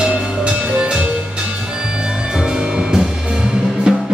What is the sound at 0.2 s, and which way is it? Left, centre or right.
Music, right.